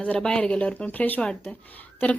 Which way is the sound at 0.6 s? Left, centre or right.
Left.